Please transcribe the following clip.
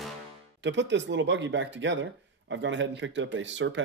To put this little buggy back together, I've gone ahead and picked up a Serpac